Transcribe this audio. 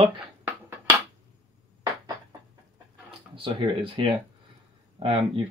So here it is here. You've